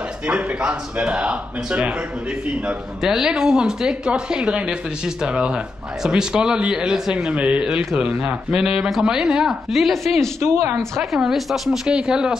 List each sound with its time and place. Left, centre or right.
0.3 s speech: centre
10.4 s speech: right
11.0 s speech: centre